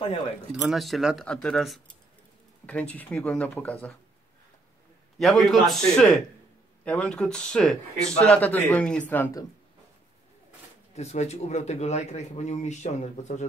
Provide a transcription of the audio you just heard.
Wspaniałego. 12 lat, a teraz kręci śmigłem na pokazach. Ja byłem tylko 3. Ja byłem tylko 3. 3 lata też byłem ministrantem. Ty, słuchajcie, ubrał tego lajkra i chyba nie umie ściągnąć, bo cały czas.